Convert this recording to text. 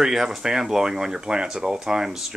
You have a fan blowing on your plants at all times.